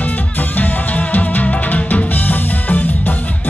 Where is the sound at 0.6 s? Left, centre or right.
Left.